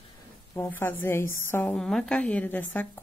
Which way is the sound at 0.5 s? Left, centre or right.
Centre.